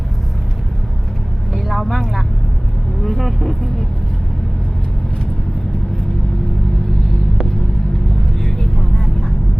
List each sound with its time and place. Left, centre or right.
1.5 s vehicle: centre
8.4 s vehicle: centre